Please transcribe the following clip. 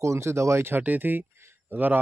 कौन सी दवाई छाटी थी। अगर।